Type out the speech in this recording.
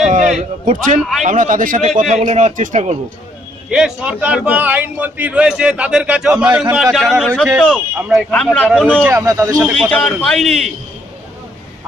করছেন, আমরা তাদের সাথে কথা বলে নেওয়ার চেষ্টা করব। যে সরকার বা আইনমন্ত্রী রয়েছে তাদের কাছেও আমরা এখানকার যারা রয়েছে, আমরা কোনো তাদের সাথে কথা সুবিচার পাইনি।